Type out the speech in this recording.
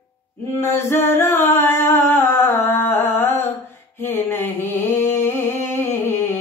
नजर आया ही नहीं।